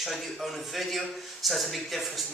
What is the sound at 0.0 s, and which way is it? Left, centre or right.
A man's voice, centre.